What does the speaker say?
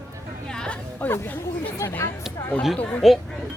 어, 여기 한국 음식 파네. 어디? 어?